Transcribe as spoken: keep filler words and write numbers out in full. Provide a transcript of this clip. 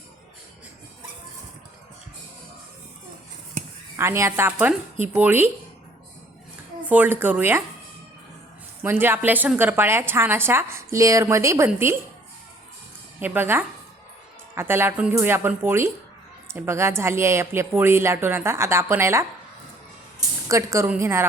आणि आता आपण ही पोळी फोल्ड करूया, म्हणजे आपल्या शंकरपाळ्या छान अशा लेअरमध्ये बनतील. हे बघा, आता लाटून घेऊया आपण पोळी. हे बघा, झाली आहे आपली पोळी लाटून. आता आता आपण याला कट करून घेणार.